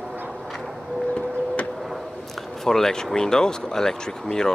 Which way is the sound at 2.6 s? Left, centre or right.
Centre.